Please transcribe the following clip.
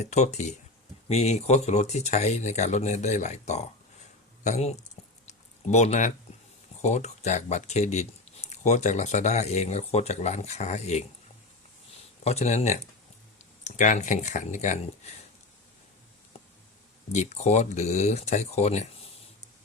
โทษที มีโค้ดส่วนลดที่ใช้ในการลดเนี่ยได้หลายต่อ ทั้งโบนัสโค้ดจากบัตรเครดิต โค้ดจาก Lazada เอง และโค้ดจากร้านค้าเอง เพราะฉะนั้นเนี่ย การแข่งขันในการหยิบโค้ดหรือใช้โค้ดเนี่ย